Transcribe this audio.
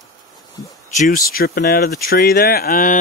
Juice dripping out of the tree there.